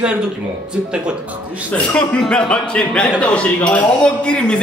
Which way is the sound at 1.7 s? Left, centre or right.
Centre.